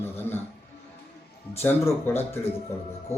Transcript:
ಅನ್ನೋದನ್ನು ಜನರು ಕೂಡ ತಿಳಿದುಕೊಳ್ಬೇಕು.